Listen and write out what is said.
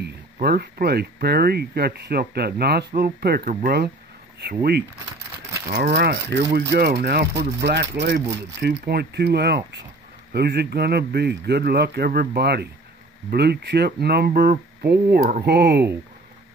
First place, Perry. You got yourself that nice little picker, brother. Sweet. All right, here we go. Now for the black label, the 2.2 ounce. Who's it going to be? Good luck, everybody. Blue chip number 4. Whoa.